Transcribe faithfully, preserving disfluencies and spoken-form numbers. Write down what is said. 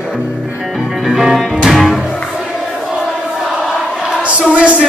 So listen.